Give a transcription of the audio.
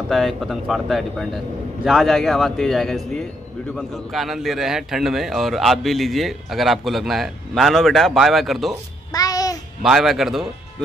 है, एक पतंग फाड़ता है, डिपेंड है। जहाँ जाएगा आवाज़ तेज आएगा, इसलिए वीडियो बंद कर दो। का आनंद ले रहे हैं ठंड में, और आप भी लीजिए अगर आपको लगना है। मानो बेटा बाय बाय कर दो, bye bye bye कर दो।